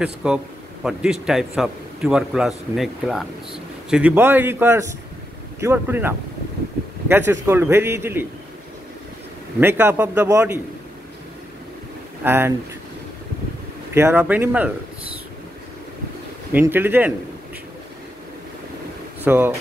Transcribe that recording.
Scope for these types of tuberculous neck glands. So the boy requires tuberculinum. Catches cold very easily. Makeup of the body and fear of animals. Intelligent. So